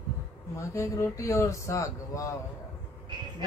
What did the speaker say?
मक्के की रोटी और साग, वाह वाह।